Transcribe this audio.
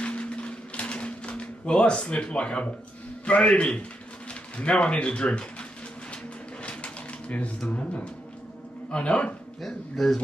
Well, I slipped like a baby. Now I need a drink. Here's the morning. I know. Yeah, there's.